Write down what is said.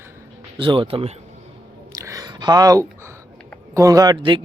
જુઓ તમે, હાવ ઘોંઘાટ.